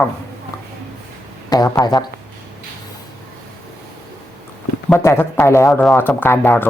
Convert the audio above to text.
แตะเข้าไปครับ เมื่อแตะเข้าไปแล้วรอทำการดาวน์โหลด